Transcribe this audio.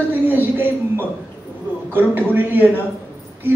त्यांनी अशी काही करून ठेवलेली आहे ना की.